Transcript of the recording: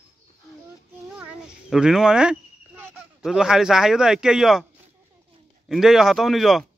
Ruti no ane? Toi háli saá háiyo de, ekké aiyó. Inde aiyó, hotá fúni zo.